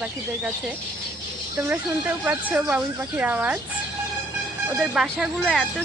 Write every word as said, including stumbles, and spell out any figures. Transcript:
পাখিদের কাছে। তোমরা শুনতেও পাচ্ছ বাবুই পাখির আওয়াজ। ওদের বাসাগুলো এত।